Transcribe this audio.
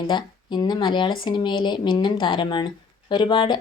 ഇന്ന് മലയാള സിനിമയിലെ മിന്നും താരമാണ്. ഒരുപാട്.